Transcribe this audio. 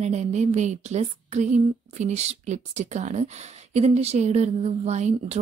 എന്റെ weightless cream finish ലിപ്സ്റ്റിക്കാണ്. ഇതിന്റെ shade വരുന്നത് വൈൻ.